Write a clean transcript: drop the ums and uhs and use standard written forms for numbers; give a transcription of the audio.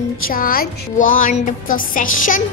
Charge warned the procession.